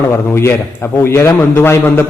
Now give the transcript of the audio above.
പറഞ്ഞു, ഉയരം. അപ്പോൾ ഉയരം എന്തുമായി ബന്ധപ്പെട്ട്?